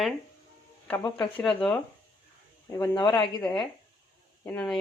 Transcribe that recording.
ಕಬಾಬ್ ಕಲಸಿರೋದು ಈಗ 1 ಅವರ್ ಆಗಿದೆ. ಇನ್ನು.